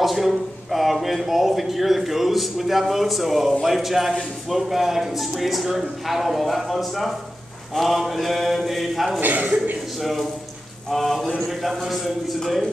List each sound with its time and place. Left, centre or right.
0.0 s speech: centre
9.2 s a man's voice: right
9.9 s speech: centre